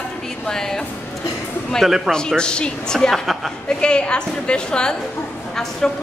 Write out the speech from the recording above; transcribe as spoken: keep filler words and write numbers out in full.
To read my my Teleprompter. Cheat sheet. Yeah. Okay, Astrovision, Astro.